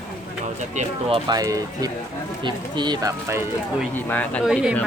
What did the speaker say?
เราจะเตรียมตัวไปทริปที่แบบไปลุยหิมะกันปิดเทอม